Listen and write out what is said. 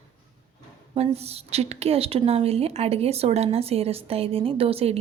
ಒಂದು ಚಿಟಿಕೆಯಷ್ಟು ನಾವಿಲ್ಲಿ ಅಡುಗೆ ಸೋಡಾನ ಸೇರಿಸ್ತಾ ಇದ್ದೀನಿ. ದೋಸೆ, ಇಡ್ಲಿ.